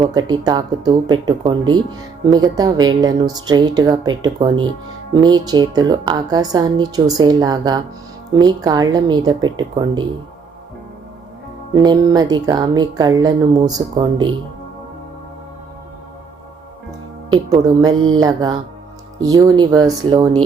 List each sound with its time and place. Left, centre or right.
0.0 s a woman's voice: centre
11.7 s a woman's voice: centre
17.3 s a woman's voice: centre